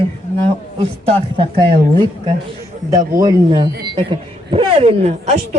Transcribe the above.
На устах такая улыбка, довольна. Такая. Правильно, а что?